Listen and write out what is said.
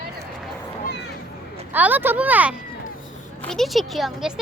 Abla topu ver. Video çekiyorum. Göster.